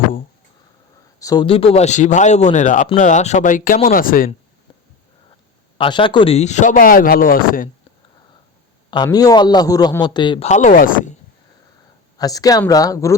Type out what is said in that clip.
Saudi প্রবাসী ভাই বোনেরা, আপনারা সবাই কেমন আছেন? আশা করি সবাই ভালো আছেন। আমিও আল্লাহর রহমতে ভালো আছি। আজকে আমরা।